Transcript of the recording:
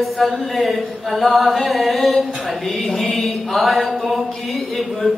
सल्ले अला है, अली ही आयतों की।